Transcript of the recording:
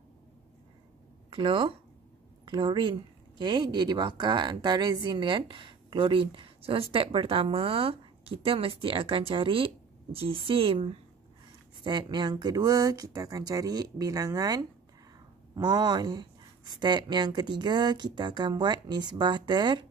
Klorin. Okey, dia dibakar antara zinc dengan klorin. So, step pertama, kita mesti akan cari jisim. Step yang kedua, kita akan cari bilangan mol. Step yang ketiga, kita akan buat nisbah.